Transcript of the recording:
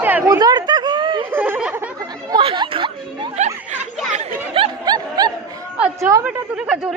उधर तक है। अच्छा बेटा, तूने कचौरी।